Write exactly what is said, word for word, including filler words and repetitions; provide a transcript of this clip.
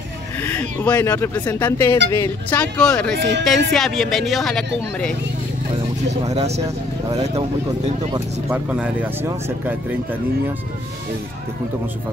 Bueno, representantes del Chaco, de Resistencia, bienvenidos a la cumbre. Bueno, muchísimas gracias. La verdad estamos muy contentos de participar con la delegación, cerca de treinta niños este, junto con su familia.